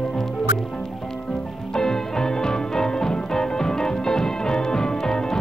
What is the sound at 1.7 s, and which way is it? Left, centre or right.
Music, left.